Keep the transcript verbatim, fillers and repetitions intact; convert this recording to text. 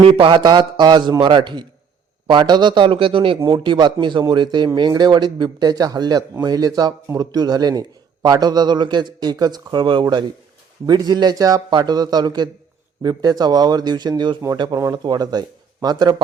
मी पाहत आहात आज मराठी. पाटोदा तालुक्यातून एक मोठी बातमी समोर येते. मेंगडेवाडीत बिबट्याच्या हल्ल्यात महिलेचा मृत्यू झाल्याने पाटोदा तालुक्यात एकच खळबळ उडाली. बीड जिल्ह्याच्या पाटोदा तालुक्यात बिबट्याचा वावर दिवसेंदिवस मोठ्या प्रमाणात वाढत आहे. मात्र.